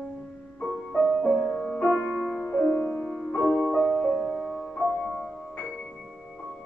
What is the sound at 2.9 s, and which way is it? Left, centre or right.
Music, centre.